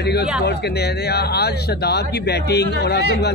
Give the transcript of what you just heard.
Sports के नए आज शादाब की बैटिंग और आजम खान।